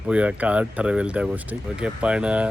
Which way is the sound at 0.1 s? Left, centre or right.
Centre.